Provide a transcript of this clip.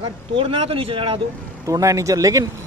अगर तोड़ना तो नीचे चढ़ा दो, तोड़ना है नीचे, लेकिन।